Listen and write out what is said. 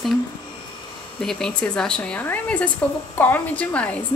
De repente vocês acham, ai, mas esse povo come demais.